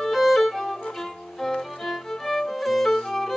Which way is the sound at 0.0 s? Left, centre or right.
Centre.